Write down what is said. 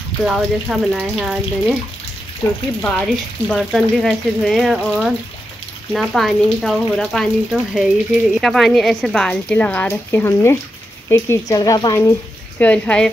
पुलाव जैसा बनाया है आज मैंने, क्योंकि बारिश, बर्तन भी कैसे धोए हैं और ना पानी का हो रहा, पानी तो है ही, फिर इसका पानी ऐसे बाल्टी लगा रखी हमने, ये कीचड़ का पानी प्योरीफाई।